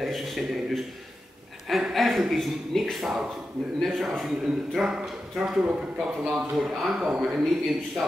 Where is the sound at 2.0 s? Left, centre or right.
Centre.